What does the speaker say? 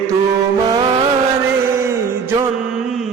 তোমার জন্য।